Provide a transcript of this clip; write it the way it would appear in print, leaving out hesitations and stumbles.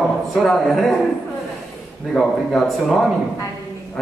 Soraya, né? Legal, obrigado. Seu nome? Aline.